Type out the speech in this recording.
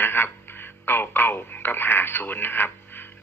นะครับ 99 กับ 50 นะครับ